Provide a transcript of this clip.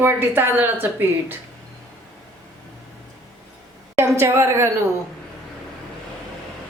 वाटी तांदळाचं पीठ, चमचा वरगाणू.